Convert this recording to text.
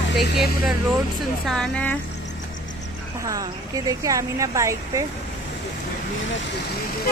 देखिए पूरा रोड सुनसान है। हाँ कि देखिए आमीना बाइक पे।